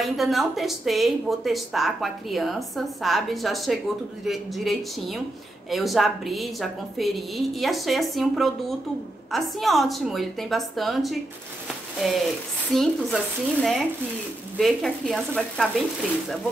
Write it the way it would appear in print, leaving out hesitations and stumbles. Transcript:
Ainda não testei, vou testar com a criança, sabe? Já chegou tudo direitinho, eu já abri, já conferi e achei assim um produto assim ótimo. Ele tem bastante cintos assim, né? Que vê que a criança vai ficar bem presa. Vou